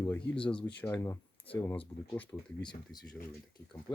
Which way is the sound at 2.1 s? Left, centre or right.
Left.